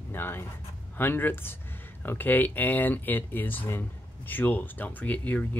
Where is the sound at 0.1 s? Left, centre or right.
Left.